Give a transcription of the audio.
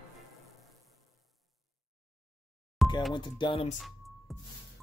Okay, I went to Dunham's.